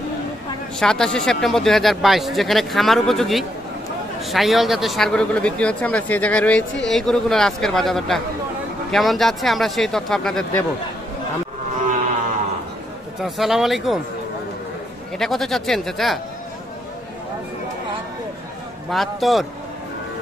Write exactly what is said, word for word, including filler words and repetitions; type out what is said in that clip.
সাতাশে সেপ্টেম্বর দুই হাজার বাইশ, যেখানে খামার উপযোগী শাহিওয়াল জাতের ষাঁড় গরুগুলো বিক্রি হচ্ছে, আমরা সেই জায়গায় রয়েছি। এই গরুগুলোর আজকের বাজার দরটা কেমন যাচ্ছে আমরা সেই তথ্য আপনাদের দেব। আসসালামু আলাইকুম। এটা কত চাচ্ছেন চাচা? বাহাত্তর।